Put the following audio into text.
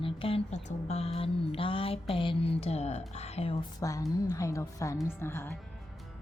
การณ์ปัจจุบันได้เป็น The Hierophant นะคะ